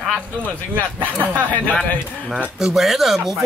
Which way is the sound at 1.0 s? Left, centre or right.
Right.